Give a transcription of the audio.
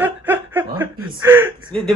ワンピース。で